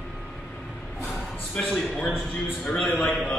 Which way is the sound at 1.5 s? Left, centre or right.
Centre.